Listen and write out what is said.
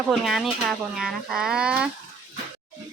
ผลงานนี่ค่ะ ผลงานนะคะ